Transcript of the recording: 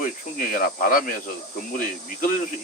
충격이나 바람에 의해서 건물이 미끄러질 수.